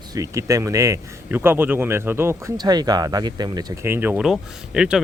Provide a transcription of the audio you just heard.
수 있기 때문에 유가보조금에서도 큰 차이가 나기 때문에 제 개인적으로 1.